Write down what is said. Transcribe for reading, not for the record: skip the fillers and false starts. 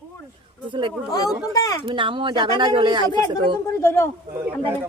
তুমি নামও যাবে না জলে, আইতেছে তো। করে ধরো।